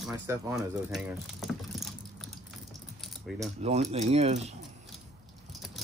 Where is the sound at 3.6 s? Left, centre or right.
Right.